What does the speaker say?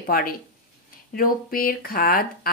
পড়ে। রৌপ্যের খাদ।